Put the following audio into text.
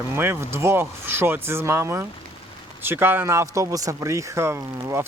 Ми вдвох в шоці з мамою. Чекали на автобус, а приїхав.